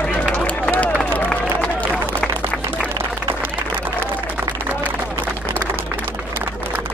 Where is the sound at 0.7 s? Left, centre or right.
Left.